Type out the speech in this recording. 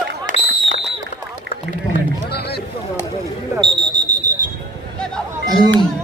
அதுவும்.